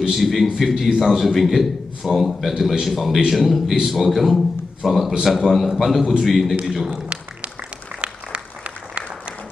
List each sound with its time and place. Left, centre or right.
0.1 s a man's voice: centre
8.0 s applause: right